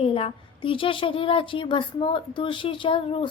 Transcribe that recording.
केला. तिच्या शरीराची भस्म तुळशीच्या.